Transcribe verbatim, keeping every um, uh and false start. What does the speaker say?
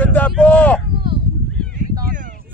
Get that ball.